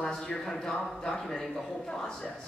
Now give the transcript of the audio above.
Last year, kind of documenting the whole process.